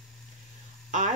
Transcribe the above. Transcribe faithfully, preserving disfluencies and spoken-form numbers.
I